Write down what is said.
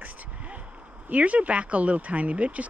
Ears are back a little tiny bit, just